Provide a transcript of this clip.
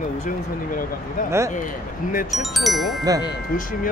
오재훈 선임이라고 합니다. 네. 예. 국내 최초로 네. 도시면.